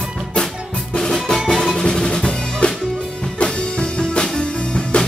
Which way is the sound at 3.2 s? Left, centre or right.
Left.